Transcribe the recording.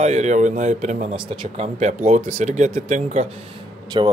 Ir jau jinai primena stačiakampę, plotis irgi atitinka. Čia va.